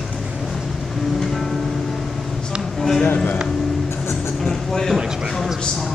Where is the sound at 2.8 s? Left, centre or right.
Centre.